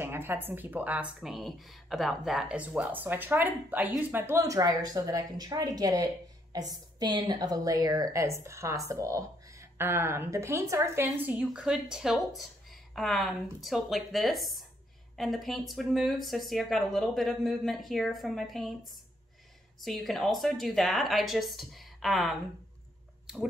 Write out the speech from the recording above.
I've had some people ask me about that as well. So I use my blow dryer so that I can try to get it as thin of a layer as possible. The paints are thin, so you could tilt like this, and the paints would move. So see, I've got a little bit of movement here from my paints. So you can also do that. I just would